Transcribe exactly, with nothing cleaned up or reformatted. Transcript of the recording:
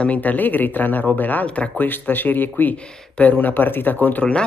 Allegri tra una roba e l'altra, questa serie qui per una partita contro il Napoli.